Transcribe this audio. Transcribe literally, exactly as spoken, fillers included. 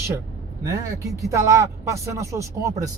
né, que, que tá lá passando as suas compras.